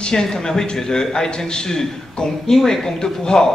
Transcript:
前他们会觉得癌症是因为工作不好。